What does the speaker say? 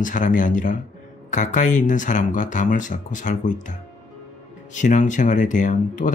사람이 아니라 가까이 있는 사람과 담을 쌓고 살고 있다. 신앙생활에 대한 또